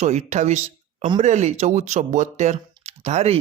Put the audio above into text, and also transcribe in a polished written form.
28, Amreli 1472, Dhari.